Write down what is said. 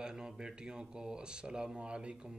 बहनों बेटियों को अस्सलामु अलैकुम।